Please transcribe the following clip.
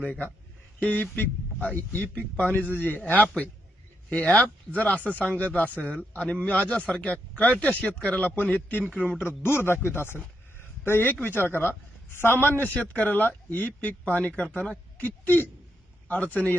आहे का? हे ई पीक पाहणीचं जे ॲप आहे, हे ॲप जर असं सांगत असेल आणि माझ्यासारख्या कळत्या शेतकऱ्याला पण हे 3 किलोमीटर दूर दाखवित असेल, तर एक विचार करा, सामान्य शेतकऱ्याला ई पीक पाहणी करताना किती अडचणी.